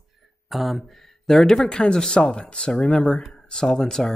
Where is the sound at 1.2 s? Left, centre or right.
Centre.